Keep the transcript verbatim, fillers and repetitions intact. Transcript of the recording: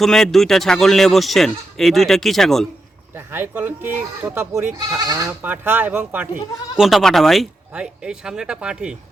প্রথমে দুইটা ছাগল নিয়ে বসছেন, এই দুইটা কি ছাগল? হাই কোয়ালিটি তোতাপুরি খা- আহ, পাঠা এবং পাঠি। কোনটা পাটা ভাই? ভাই, এই সামনেটা পাঠি।